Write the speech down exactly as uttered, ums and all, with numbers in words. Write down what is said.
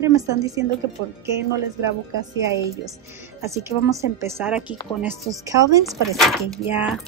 Me están diciendo que por qué no les grabo casi a ellos. Así que vamos a empezar aquí con estos Calvins. Parece que ya.